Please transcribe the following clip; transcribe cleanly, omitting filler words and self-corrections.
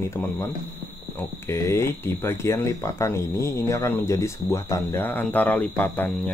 teman-teman. Oke, di bagian lipatan ini akan menjadi sebuah tanda antara lipatannya.